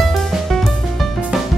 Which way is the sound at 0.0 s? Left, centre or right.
Centre.